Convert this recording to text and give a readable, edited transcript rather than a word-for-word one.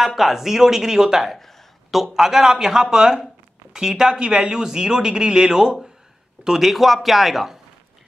आपका? 0 डिग्री होता है। तो अगर आप यहां पर थीटा की वैल्यू 0 डिग्री ले लो तो देखो आप क्या आएगा।